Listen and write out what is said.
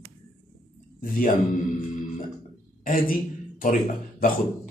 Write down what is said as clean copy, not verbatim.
ادي طريقه باخد.